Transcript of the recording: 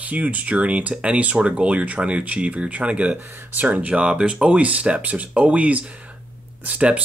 Huge journey to any sort of goal you're trying to achieve, or you're trying to get a certain job. There's always steps. There's always steps.